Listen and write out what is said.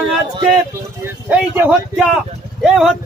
আজকে এই যে হত্যা, এই হত্যা।